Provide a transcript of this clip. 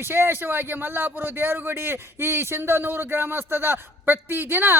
ವಿಶೇಷವಾಗಿ ಮಲ್ಲಾಪುರ ದೇವರಗುಡಿ ಈ ಸಿಂಧನೂರು ಗ್ರಾಮಸ್ಥದ ಪ್ರತಿದಿನ.